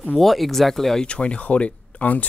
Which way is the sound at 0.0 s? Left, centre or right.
Centre.